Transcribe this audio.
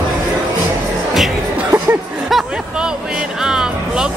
We thought we'd vlog.